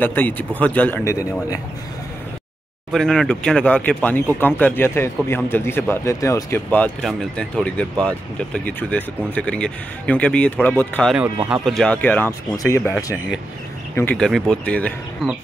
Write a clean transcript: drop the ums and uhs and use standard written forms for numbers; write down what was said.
लगता है ये बहुत जल्द अंडे देने वाले हैं। पर इन्होंने डुबकियाँ लगा के पानी को कम कर दिया था, इसको भी हम जल्दी से भर लेते हैं और उसके बाद फिर हम मिलते हैं थोड़ी देर बाद, जब तक ये चूज़े सुकून से करेंगे, क्योंकि अभी ये थोड़ा बहुत खा रहे हैं और वहाँ पर जाके आराम सुकून से ये बैठ जाएंगे, क्योंकि गर्मी बहुत तेज़ है। हम।